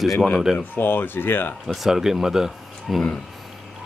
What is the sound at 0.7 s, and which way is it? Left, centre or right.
Speech, left.